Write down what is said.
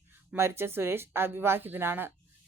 മരിച്ച സുരേഷ് അവിവാഹിതനാണ്.